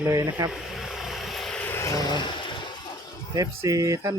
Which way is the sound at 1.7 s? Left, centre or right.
Left.